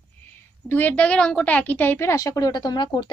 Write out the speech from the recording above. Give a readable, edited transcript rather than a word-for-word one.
দুইয়ের দাগের অঙ্কটা একই টাইপের, আশা করি ওটা তোমরা করতে।